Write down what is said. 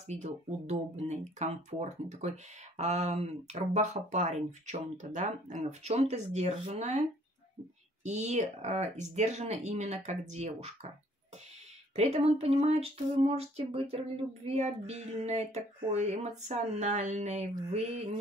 Видел удобный, комфортный, такой рубаха-парень в чем-то, да, в чем-то сдержанная и сдержанная именно как девушка. При этом он понимает, что вы можете быть любвеобильной, такой эмоциональной, вы не